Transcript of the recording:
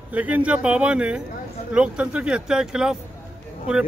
लेकिन जब बाबा ने लोकतंत्र की हत्या के खिलाफ पूरे।